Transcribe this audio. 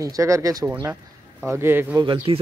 नीचे करके छोड़ना। आगे एक वो गलती से।